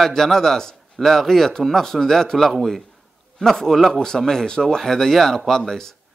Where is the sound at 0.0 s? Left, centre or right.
Centre.